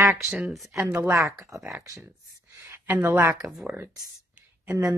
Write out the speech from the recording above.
Actions and the lack of actions and the lack of words. And then